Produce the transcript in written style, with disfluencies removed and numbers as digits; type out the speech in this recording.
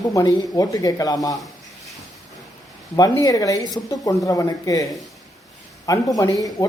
அன்புமணி ஓட்டு கேட்கலாமா? வன்னியர்களை சுட்டுக் கொன்றவனுக்கு அன்புமணி.